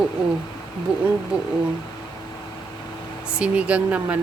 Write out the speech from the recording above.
Buo, buong buo. Sinigang naman.